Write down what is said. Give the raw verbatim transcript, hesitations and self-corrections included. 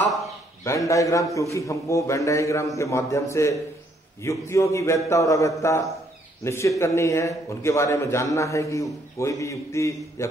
Venn diagram, क्योंकि हमको Venn diagram के माध्यम से युक्तियों की वैधता और अवैधता निश्चित करनी है, उनके बारे में जानना है कि कोई भी युक्ति या।